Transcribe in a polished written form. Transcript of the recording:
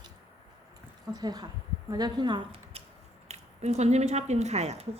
โอเคค่ะ มาเด้อพี่น้อง เป็นคนที่ไม่ชอบกินไข่อ่ะทุก